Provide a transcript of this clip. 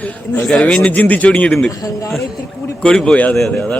ആൾക്കാർ വീണ്ടും ചിന്തിച്ചു തുടങ്ങിയിട്ടുണ്ട്. അഹങ്കാരം ഇത്തിരി കൂടി. കൂടിപ്പോയി. അതെ അതെ, അതാണ്.